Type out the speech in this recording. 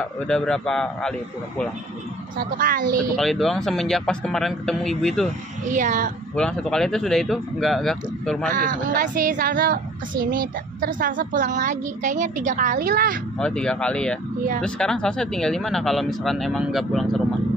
Udah berapa kali pulang? Satu kali. Satu kali doang semenjak pas kemarin ketemu ibu itu. Iya. Pulang satu kali itu sudah itu nggak ke rumah lagi sampai Enggak sih, Salsa kesini terus Salsa pulang lagi. Kayaknya 3 kali lah. Oh, 3 kali ya. Iya. Terus sekarang Salsa tinggal di mana kalau misalkan emang nggak pulang ke rumah?